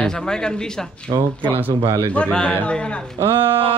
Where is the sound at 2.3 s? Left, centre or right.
Left.